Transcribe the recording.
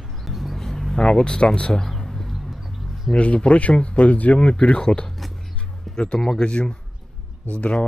А вот станция. Между прочим, подземный переход. Это магазин.